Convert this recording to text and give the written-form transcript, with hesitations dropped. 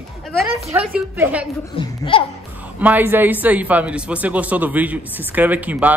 Agora só eu te pego. Mas é isso aí, família. Se você gostou do vídeo, se inscreve aqui embaixo.